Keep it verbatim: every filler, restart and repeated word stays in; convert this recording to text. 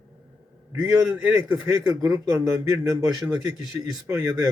Dünyanın en aktif hacker gruplarından birinin başındaki kişi İspanya'da.